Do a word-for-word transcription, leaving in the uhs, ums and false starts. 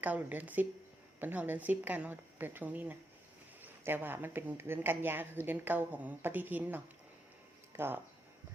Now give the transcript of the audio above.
เก้าหรือเดือนสิบเป็นห้องเดือนสิบกันเนาะเดือนช่วงนี้นะ แต่ว่ามันเป็นเดือนกันยาคือเดือนเก้าของปฏิทินเนาะ ก็